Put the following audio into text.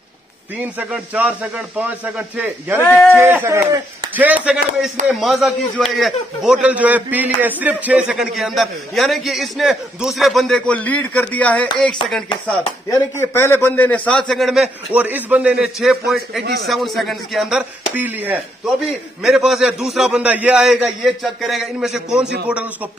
3 second, 4 second, 5 second, 6, यानी कि 6 second में, 6 सेकंड में इसने माजा की जो है ये बोतल जो है पी ली है सिर्फ 6 सेकंड के अंदर। यानी कि इसने दूसरे बंदे को लीड कर दिया है 1 सेकंड के साथ। यानी कि पहले बंदे ने 7 सेकंड में और इस बंदे ने 6.87 सेकंड के अंदर पी ली है। तो अभी मेरे पास है दूसरा बंदा, ये आएगा, ये चेक करेगा इनमें से कौन सी बोतल उसको।